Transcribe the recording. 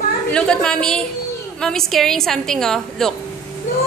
Look at mommy. Mommy's carrying something, oh. Look.